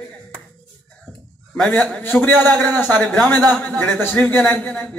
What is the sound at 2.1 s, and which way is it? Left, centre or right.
A man's voice, left.